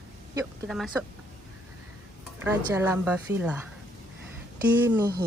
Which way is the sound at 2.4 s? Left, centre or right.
Centre.